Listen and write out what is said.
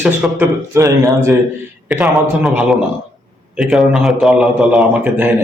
বিশ্বাস করতে চাই না যে এটা আমার জন্য ভালো না, এই কারণে হয়তো আল্লাহ তাআলা আমাকে দেয় না।